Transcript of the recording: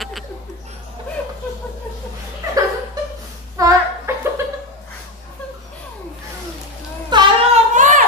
Talo ako!